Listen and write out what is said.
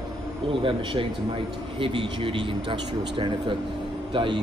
All of our machines are made to heavy duty industrial standard for day